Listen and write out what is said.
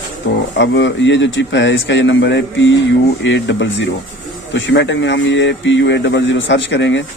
तो अब ये जो चिप है इसका ये नंबर है PU800। तो शिमेटिक में हम ये PU800 search करेंगे।